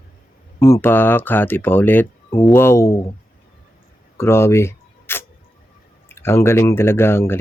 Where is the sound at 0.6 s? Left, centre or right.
Centre.